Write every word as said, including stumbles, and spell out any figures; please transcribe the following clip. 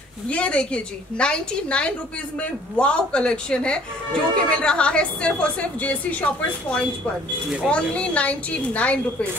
ये देखिए जी, ninety nine rupees में वाव कलेक्शन है जो कि मिल रहा है सिर्फ और सिर्फ जेसी शॉपर्स पॉइंट पर, only ninety nine rupees.